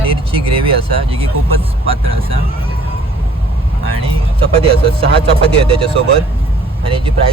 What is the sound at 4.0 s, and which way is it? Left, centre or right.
Speech, centre.